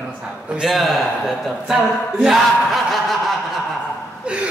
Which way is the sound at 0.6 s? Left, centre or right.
Centre.